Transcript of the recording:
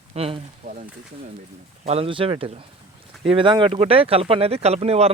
వాళ్ళని చూసి మేము పెట్టినాం. వాళ్ళని చూసే పెట్టారు. ఈ విధంగా పెట్టుకుంటే కలుపు అనేది కలుపు నివారణ.